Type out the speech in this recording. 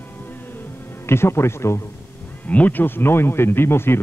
Quizá por esto, muchos no entendimos y